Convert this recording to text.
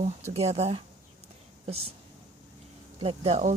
Together, because like the